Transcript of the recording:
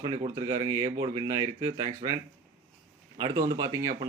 பண்ணி கொடுத்துருக்காருங்க. A board win ஆயிருக்கு. Thanks friend. அடுத்து வந்து பார்த்தீங்க அப்படின்னா.